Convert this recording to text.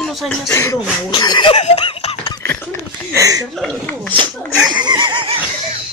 No saben ni hacer broma, boludo. Son re giles, se ríen de todo.